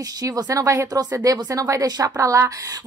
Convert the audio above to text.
Você não vai retroceder, você não vai deixar para lá.